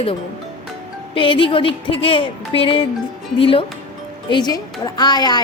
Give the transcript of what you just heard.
দেবো। তো এদিক ওদিক থেকে পেরে দিল, এই যে আয় আয়।